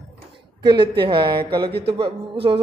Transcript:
Keletihan. Kalau kita buat.